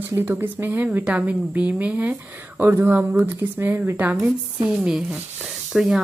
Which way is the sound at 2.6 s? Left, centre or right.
Right.